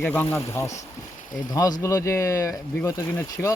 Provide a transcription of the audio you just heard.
গঙ্গার ধস, এই ধসগুলো যে বিগত দিনে ছিল।